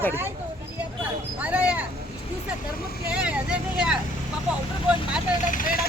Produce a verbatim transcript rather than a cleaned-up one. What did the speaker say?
ಆಯ್ತು ನಡಿಯಪ್ಪ ಮಾರಾಯ, ಇಷ್ಟು ದಿವಸ ಧರ್ಮಕ್ಕೆ ಅದೇ ಪಾಪ ಒಬ್ರಿಗೂ ಒಂದು ಮಾತಾಡೋದು ಬೇಡ.